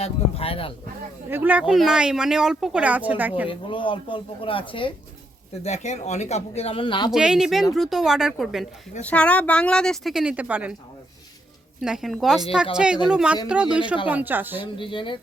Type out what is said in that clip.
একদম ভাইরাল। এগুলো এখন নাই, মানে অল্প করে আছে দেখেন। এগুলো অল্প অল্প করে আছে। তো দেখেন, অনেক আপুকে আমার না বলে যেই নেবেন দ্রুত অর্ডার করবেন, সারা বাংলাদেশ থেকে নিতে পারেন। দেখেন গজ থাকছে এগুলো মাত্র 250। সেম ডিজাইনের।